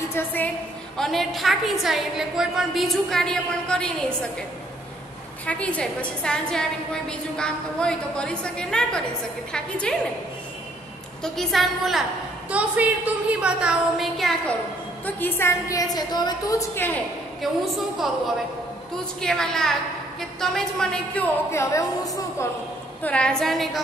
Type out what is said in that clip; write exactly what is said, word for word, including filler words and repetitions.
જશે અને થાકી જાય એટલે કોઈ પણ બીજું કાર્ય પણ કરી નહીં શકે. થાકી જાય પછી સાંજે આવીને કોઈ બીજું કામ તો હોય તો કરી શકે? ના કરી શકે, થાકી જાય ને. તો કિસાન બોલા, તો ફિર તુમ હી બતાવો, મેં ક્યાં કરું? તો કિસાન કહે છે, તો હવે તું જ કહે કે હું શું કરું? હવે તું જ કહેવા લાગ કે તમે જ મને કહો કે હવે હું શું કરું? તો રાજાને.